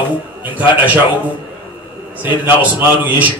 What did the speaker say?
Abu in ka haɗa 13, Sayyidina Usmanu ya.